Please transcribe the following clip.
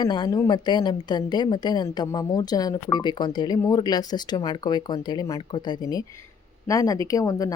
ನಾನು ಮತ್ತು ನಮ್ಮ ತಂದೆ ಮತ್ತು ನನ್ನ ತಮ್ಮ ಮೂರು ಜನನೂ ಕುಡಿಬೇಕು ಅಂತೇಳಿ 3 ಗ್ಲಾಸಷ್ಟು ಮಾಡ್ಕೋಬೇಕು ಅಂತೇಳಿ ಮಾಡ್ಕೊತಾ ಇದ್ದೀನಿ. ನಾನು ಅದಕ್ಕೆ ಒಂದು.